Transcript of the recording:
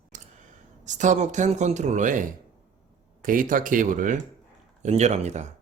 스타북 10 컨트롤러에 데이터 케이블을 연결합니다.